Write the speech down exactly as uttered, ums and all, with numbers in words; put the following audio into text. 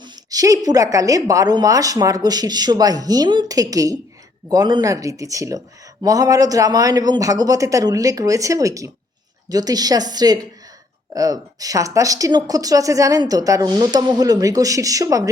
সেই পুরাকালে বারো মাস মার্গশীর্ষ বা হিম থেকেই গণনার রীতি ছিল। মহাভারত, রামায়ণ এবং ভাগবতে তার উল্লেখ রয়েছে বই কি। জ্যোতিষশাস্ত্রের সাতাশটি নক্ষত্র আছে জানেন তো, তার অন্যতম হলো মৃগশীর্ষ বা।